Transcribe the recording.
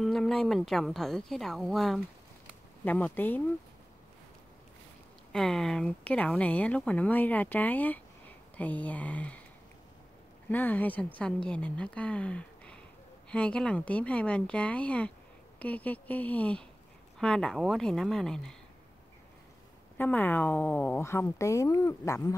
Năm nay mình trồng thử cái đậu màu tím. Cái đậu này á, lúc mà nó mới ra trái á, thì nó hơi xanh xanh vậy nè, nó có hai cái lằn tím hai bên trái ha. Cái hoa đậu thì nó màu này nè, nó màu hồng tím đậm.